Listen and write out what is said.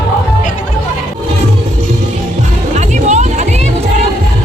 আদি বল, আদি।